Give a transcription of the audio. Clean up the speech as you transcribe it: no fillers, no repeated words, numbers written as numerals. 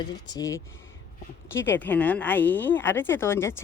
질지 기대되는 아이. 아르제도 이제.